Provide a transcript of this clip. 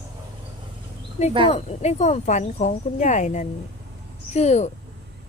ในความฝันของคุณยายนั่นคือ